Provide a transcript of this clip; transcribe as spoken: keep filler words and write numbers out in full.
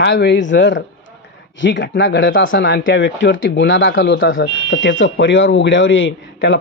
त्यावेळी जर ही घटना घडत असेल आणि त्या व्यक्तीवरती गुन्हा दाखल होत असेल तर त्याचं परिवार उघड्यावर येईल, त्याला.